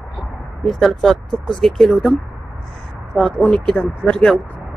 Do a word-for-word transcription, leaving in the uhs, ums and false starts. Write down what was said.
Ertalab soat to'qqizga keluvdim. Soat o'n ikkidan birga.